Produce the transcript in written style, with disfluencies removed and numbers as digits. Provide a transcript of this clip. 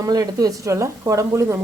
നമ്മൾ എടുത്തു വെച്ചിട്ടുള്ള കുടംപുളി.